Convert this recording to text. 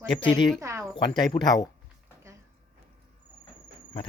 FC ที่ ผู้เฒ่า ขวัญใจผู้เฒ่า ค่ะ มา